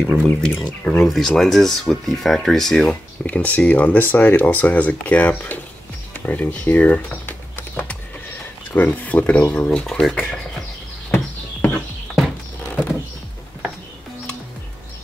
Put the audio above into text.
Remove these lenses with the factory seal. You can see on this side it also has a gap right in here. Let's go ahead and flip it over real quick.